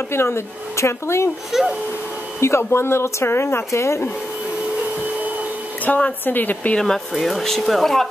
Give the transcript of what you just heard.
Jumping on the trampoline? You got one little turn, that's it? Tell Aunt Cindy to beat him up for you. She will. What happened?